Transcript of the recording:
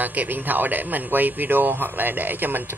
Kẹp điện thoại để mình quay video hoặc là để cho mình chụp.